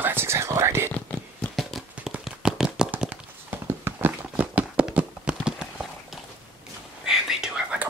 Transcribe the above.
That's exactly what I did. And they do have like a